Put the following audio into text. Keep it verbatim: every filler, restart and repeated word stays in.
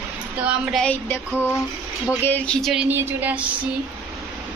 তো আমরা এই দেখো ভোগের খিচুড়ি নিয়ে চলে আসছি।